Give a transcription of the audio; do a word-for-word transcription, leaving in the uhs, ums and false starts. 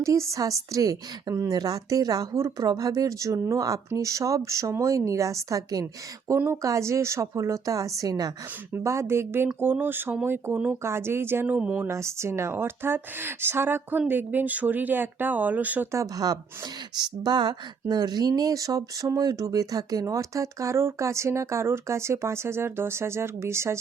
শাস্ত্রে রাতে রাহুর প্রভাবের জন্য আপনি সব সময় নিরাশ থাকেন, কোনো কাজে সফলতা আসে না, বা দেখবেন কোনো সময় কোনো কাজেই যেন মন আসছে না, অর্থাৎ সারাক্ষণ দেখবেন শরীরে একটা অলসতা ভাব, বা ঋণে সব সময় ডুবে থাকেন, অর্থাৎ কারোর কাছে না কারোর কাছে পাঁচ হাজার, দশ হাজার, বিশ হাজার।